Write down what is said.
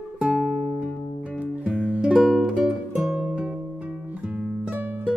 (no speech)